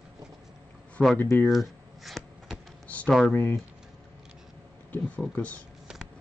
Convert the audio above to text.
Frogadier, Starmie, get in focus.